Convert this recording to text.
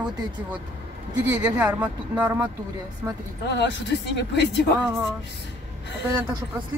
Вот эти вот деревья на арматуре, смотри. Ага, что-то с ними поиздевались. Ага. Это, наверное, так, что.